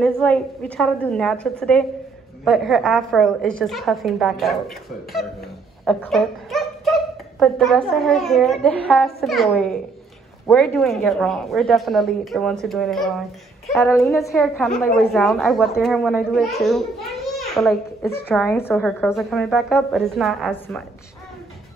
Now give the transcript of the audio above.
It's like we try to do natural today, but her afro is just puffing back up. A clip. But the rest of her hair, there has to be a way. We're doing it wrong. We're definitely the ones who are doing it wrong. Adelina's hair kind of like weighs down. I wet their hair when I do it too. But like it's drying, so her curls are coming back up, but it's not as much.